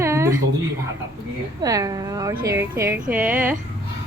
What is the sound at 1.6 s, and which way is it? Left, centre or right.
A woman's voice, centre.